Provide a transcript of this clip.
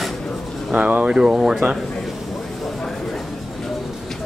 All right, why don't we do it one more time?